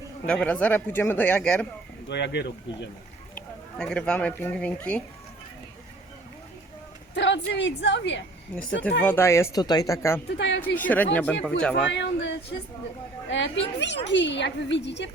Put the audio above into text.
Dobra, zaraz pójdziemy do Jager. Do Jagerów pójdziemy. Nagrywamy pingwinki. Drodzy widzowie, Niestety woda jest tutaj taka. Tutaj oczywiście w wodzie Średnio bym powiedziała. pływają pingwinki, jak wy widzicie.